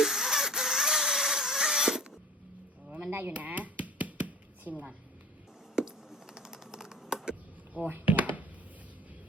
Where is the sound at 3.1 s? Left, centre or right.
Right.